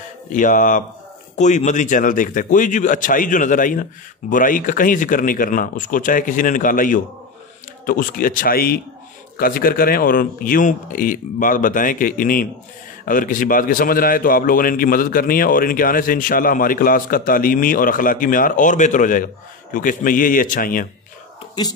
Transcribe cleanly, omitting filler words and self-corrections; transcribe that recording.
या कोई मदनी चैनल देखता है, कोई भी अच्छाई जो नज़र आई ना, बुराई का कहीं जिक्र नहीं करना उसको, चाहे किसी ने निकाला ही हो, तो उसकी अच्छाई का जिक्र करें। और यूँ बात बताएं कि इन्हीं अगर किसी बात की समझ ना आए तो आप लोगों ने इनकी मदद करनी है, और इनके आने से इंशाअल्लाह हमारी क्लास का तालीमी और अखलाकी मेयार और बेहतर हो जाएगा, क्योंकि इसमें ये अच्छाई हैं। तो इस।